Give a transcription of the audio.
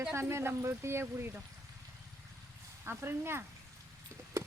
பேசாம நம்ம டீயே குடிக்கிட்டோம். அப்புறம் என்ன?